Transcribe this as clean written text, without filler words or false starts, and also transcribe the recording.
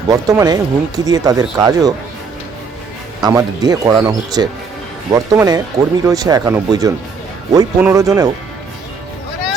বর্তমানে হুমকি দিয়ে তাদের কাজও আমাদের দিয়ে করানো হচ্ছে। বর্তমানে কর্মী রয়েছে 91 জন, ওই 15 জনেও।